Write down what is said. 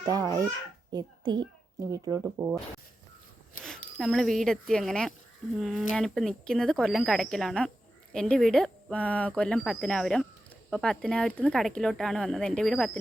എത്താറായി, എത്തി. ഇനി വീട്ടിലോട്ട് പോവാം. നമ്മൾ വീടെത്തി. അങ്ങനെ ഞാനിപ്പോൾ നിൽക്കുന്നത് കൊല്ലം കടയ്ക്കലാണ്. എന്റെ വീട് കൊല്ലം പത്തനാപുരം. അപ്പോൾ പത്തനാപുരത്ത് നിന്ന് കടയ്ക്കലോട്ടാണ് വന്നത്. എന്റെ വീട്.